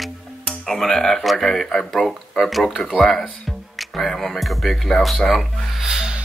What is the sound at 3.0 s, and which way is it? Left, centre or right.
Speech, centre.